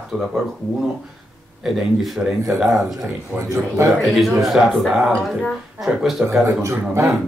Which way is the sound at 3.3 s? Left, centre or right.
Centre.